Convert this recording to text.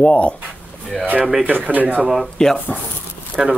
Wall. Yeah. Yeah, make it a peninsula. Yep. Kind of.